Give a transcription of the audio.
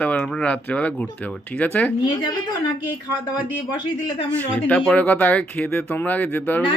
তারপর আমরা রাত্রেবেলা ঘুরতে যাবো, ঠিক আছে? নিয়ে যাবে তো নাকি এই খাওয়া দাওয়া দিয়ে বসিয়ে দিলে তো আমরা রথে নিয়ে সেটা পরে কথা, আগে খেয়ে দিয়ে তোমরা আগে যেতে পারবে।